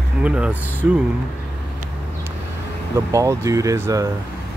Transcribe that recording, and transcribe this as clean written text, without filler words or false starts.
I'm gonna assume the bald dude is a